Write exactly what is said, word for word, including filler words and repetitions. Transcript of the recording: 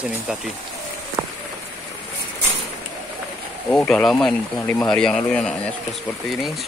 Ini tadi. Oh, udah lama ini, lima hari yang lalu anaknya sudah seperti ini.